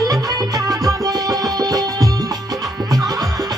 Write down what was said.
(no speech)